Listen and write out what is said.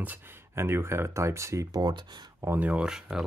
And you have a Type-C port on your